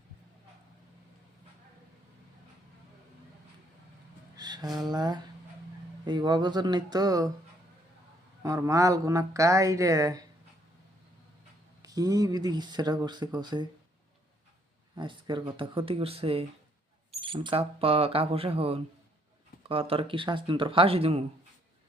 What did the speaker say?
শালা এই অগজর নেই তো আমার মাল গোনা কাই রে, কি বিধি ইচ্ছাটা করছে কষে, আজকের কথা ক্ষতি করছে। কাপোস এখন ক তোর কি শাস্তি, তোর ফাঁসি দিমু।